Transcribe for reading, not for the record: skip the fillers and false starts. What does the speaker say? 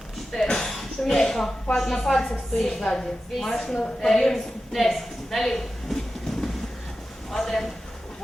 Чотири. Шуміха, на пальцях стоїш ззаді. Вісім, Маєш на 9, 10. Наліво. Один.